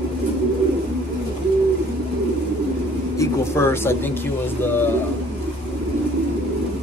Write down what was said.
Equal first. I think he was the.